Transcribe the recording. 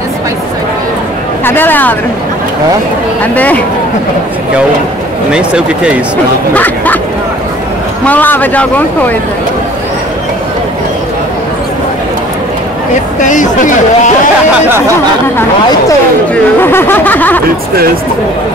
Cadê Leandro? Hã? Cadê? Que eu nem sei o que que é isso, mas eu comi. Uma lava de alguma coisa. It's tasty, right? I told you. It's tasty.